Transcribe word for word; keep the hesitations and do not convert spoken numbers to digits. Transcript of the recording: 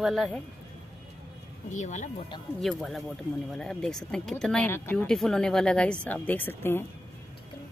वाला है, ये वाला बॉटम, ये वाला बॉटम होने वाला है। आप देख सकते हैं कितना ही ब्यूटीफुल होने वाला है गाइस, आप देख सकते हैं।